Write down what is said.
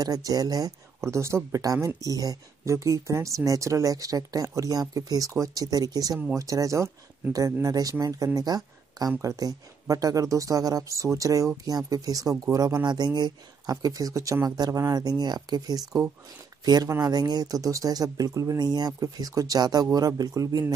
Jail है और दोस्तों विटामिन ई है, जो कि friends natural extract है और ये आपके फेस को अच्छी तरीके से मॉइस्चराइज और नरिशमेंट करने का काम करते हैं। बट अगर दोस्तों अगर आप सोच रहे हो कि आपके फेस को गोरा बना देंगे, आपके फेस को चमकदार बना देंगे, आपके फेस को फेयर बना देंगे, तो दोस्तों ऐसा बिल्कुल भी नहीं है। आपके फेस को ज़्यादा गोरा बिल्कुल भी नहीं।